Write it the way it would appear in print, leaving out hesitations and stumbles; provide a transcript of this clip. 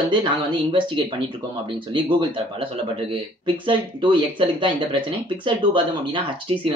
வந்து நாங்க வந்து இன்வெஸ்டிகேட் பண்ணிட்டு இருக்கோம் அப்படின்னு சொல்லி கூகுள் தரப்பால சொல்லப்பட்டிருக்கு. பிக்சல் 2 XL தான் இந்த பிரச்சனை. பிக்சல் 2 பார்த்தோம் அப்படின்னா HTC.